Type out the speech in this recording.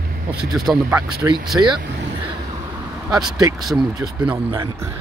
Obviously just on the back streets here. That's Dixon we've just been on then.